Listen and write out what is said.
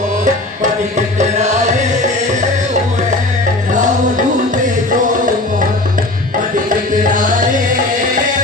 मोहम्मद इतराए हुए हैं। लाओ ढूंढे जो मोहम्मद इतराए।